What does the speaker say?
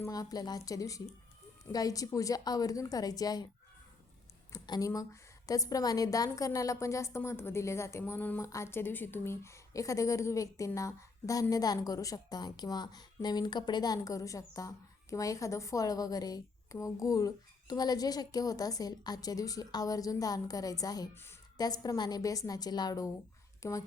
मग आपल्याला आजच्या दिवशी गाईची पूजा आवर्जून करायची आहे. आणि मग त्याचप्रमाणे दान करण्याला पण जास्त महत्त्व दिले जाते. म्हणून मग आजच्या दिवशी तुम्ही एखाद्या गरजू व्यक्तींना धान्य दान करू शकता किंवा नवीन कपडे दान करू शकता किंवा एखादं फळ वगैरे किंवा गूळ, तुम्हाला जे शक्य होत असेल आजच्या दिवशी आवर्जून दान करायचं आहे. त्याचप्रमाणे बेसनाचे लाडू किंवा.